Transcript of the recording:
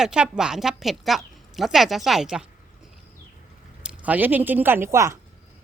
ชอบหวานชอบเผ็ดก็แล้วแต่จะใส่จ้ะ ขอยายพินกินก่อนดีกว่า